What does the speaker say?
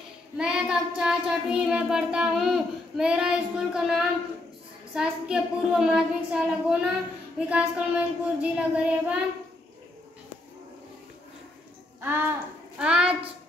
मैं कक्षा छठवीं में पढ़ता हूँ। मेरा स्कूल का नाम शासकीय पूर्व माध्यमिक शाला गोना, विकासखंड मैनपुर, जिला गरियाबंद। आज।